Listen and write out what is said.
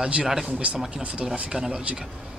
girare con questa macchina fotografica analogica.